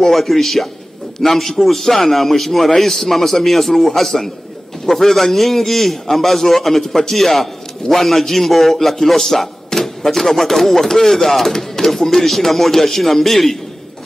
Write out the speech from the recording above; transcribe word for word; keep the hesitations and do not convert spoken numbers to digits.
Kuwawakilisha. Namshukuru sana Mheshimiwa Rais Mama Samia Suluhu Hassan kwa fedha nyingi ambazo ametupatia wana jimbo la Kilosa katika mwaka huu wa fedha elfu mbili ishirini na moja ishirini na mbili.